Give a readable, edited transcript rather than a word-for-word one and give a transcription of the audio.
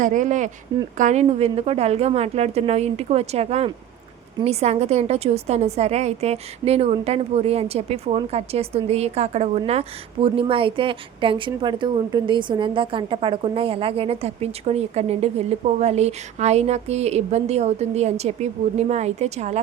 సరేలే, కానీ నువ్వెందుకో డల్గా మాట్లాడుతున్నావు. ఇంటికి వచ్చాక నీ సంగతి ఏంటో చూస్తాను. సరే అయితే నేను ఉంటాను పూరి అని చెప్పి ఫోన్ కట్ చేస్తుంది. ఇక అక్కడ ఉన్న పూర్ణిమ అయితే టెన్షన్ పడుతూ ఉంటుంది. సునంద కంట పడకుండా ఎలాగైనా తప్పించుకొని ఇక్కడి నుండి వెళ్ళిపోవాలి, ఆయనకి ఇబ్బంది అవుతుంది అని చెప్పి పూర్ణిమ అయితే చాలా.